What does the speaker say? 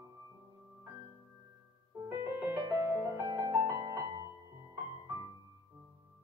(no speech)